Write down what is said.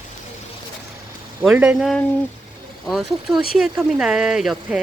원래는 속초 시외터미널 옆에.